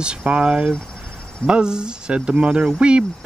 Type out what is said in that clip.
5. Buzz, said the mother, we